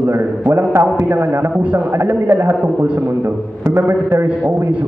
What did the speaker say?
Learn. Walang taong pinanganak na kusang alam nila lahat tungkol sa mundo. Remember that there is always